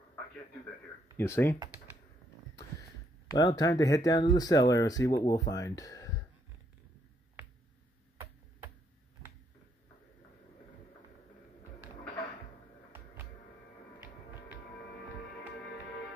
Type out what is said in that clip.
I can't do that here. You see? Well, time to head down to the cellar and see what we'll find.